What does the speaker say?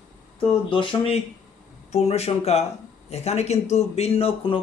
তো দশমিক পূর্ণ সংখ্যা, এখানে কিন্তু ভিন্ন কোনো।